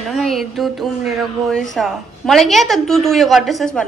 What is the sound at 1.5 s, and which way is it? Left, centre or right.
A woman's voice, centre.